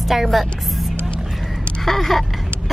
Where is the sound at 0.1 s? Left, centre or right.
Centre.